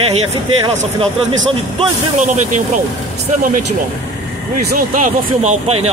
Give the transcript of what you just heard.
RFT, relação final de transmissão de 2,91 para 1, extremamente longo. Luizão tá, vou filmar o painel.